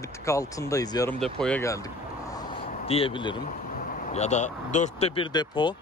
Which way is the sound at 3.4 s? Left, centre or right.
Left.